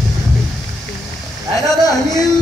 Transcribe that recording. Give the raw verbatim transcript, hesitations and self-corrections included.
Another huge.